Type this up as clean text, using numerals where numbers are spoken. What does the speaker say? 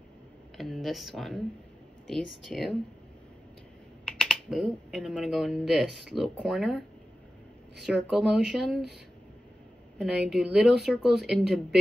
And this one, these two. Boop. And I'm gonna go in this little corner, circle motions. And I do little circles into